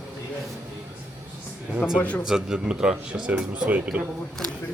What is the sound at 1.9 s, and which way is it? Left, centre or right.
Speech, left.